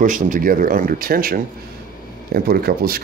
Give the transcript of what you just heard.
Push them together under tension and put a couple of